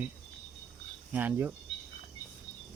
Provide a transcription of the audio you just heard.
งานเยอะ